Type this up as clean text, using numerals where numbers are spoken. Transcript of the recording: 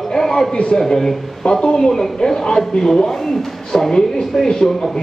MRT-7 patungo ng LRT-1 sa Mini Station at